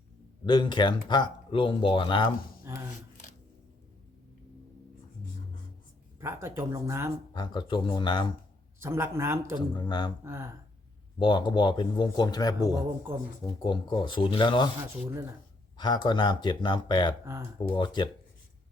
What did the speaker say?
ดึงแขนพระลงบ่อน้ำ พระก็จมลงน้ำ พระก็จมลงน้ำ สำลักน้ำจม สำลักน้ำบ่อก็บ่อเป็นวงกลมใช่ไหมปู่ บ่อวงกลม วงกลมก็ศูนย์อยู่แล้วเนาะ 50นั่นน่ะ พระก็นาม7นาม8ปู่เอา7